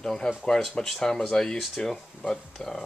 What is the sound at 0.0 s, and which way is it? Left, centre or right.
Speech, centre.